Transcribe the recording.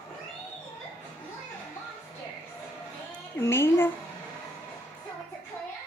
Emilia.